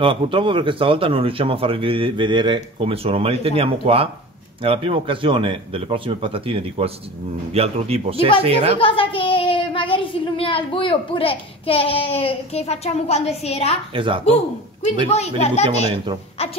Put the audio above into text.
Allora, purtroppo per questa volta non riusciamo a farvi vedere come sono, ma li teniamo qua. Alla prima occasione delle prossime patatine di altro tipo, di se è sera, qualsiasi cosa che magari si illumina al buio oppure che facciamo quando è sera. Esatto. Boom! Quindi voi ve li buttiamo dentro.